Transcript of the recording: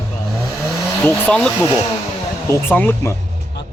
90'lık mı bu? 90'lık mı?